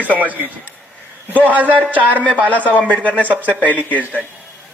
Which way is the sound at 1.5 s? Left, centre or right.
Right.